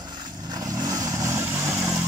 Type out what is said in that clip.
(no speech)